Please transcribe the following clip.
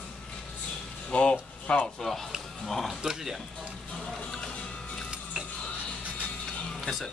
哦，太好吃了，多吃点。开始。